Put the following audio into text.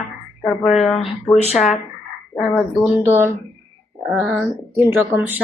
তারপরে পুঁই শাক, তারপর দুন্দল, তিন রকম।